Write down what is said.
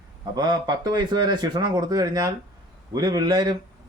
അപ്പോൾ 10 വയസ്സ് വരെ ശിക്ഷണം കൊടുത്തു കഴിഞ്ഞാൽ ഒരു പിള്ളേരും.